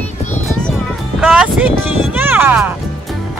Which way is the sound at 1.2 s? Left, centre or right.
Centre.